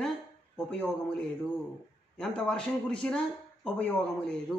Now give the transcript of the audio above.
ఉపయోగము లేదు, ఎంత వర్షం కురిసినా ఉపయోగము లేదు.